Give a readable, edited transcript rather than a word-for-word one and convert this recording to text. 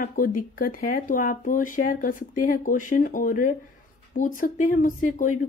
आपको दिक्कत है तो आप शेयर कर सकते हैं क्वेश्चन और पूछ सकते हैं मुझसे कोई भी।